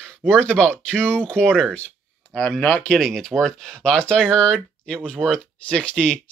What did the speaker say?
Worth about 2 quarters. I'm not kidding. It's worth, last I heard, it was worth 60